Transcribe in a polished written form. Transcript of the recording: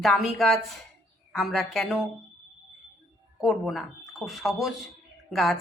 দামি গাছ আমরা কেন করব না? খুব সহজ গাছ।